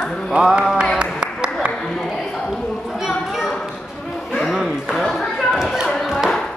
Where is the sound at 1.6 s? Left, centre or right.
Right.